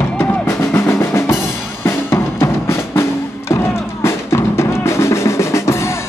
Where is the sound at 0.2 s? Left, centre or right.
Left.